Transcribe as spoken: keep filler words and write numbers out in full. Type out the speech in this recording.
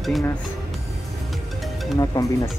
Finas, una combinación.